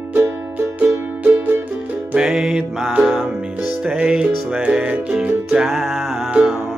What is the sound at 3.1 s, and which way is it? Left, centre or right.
Music, centre.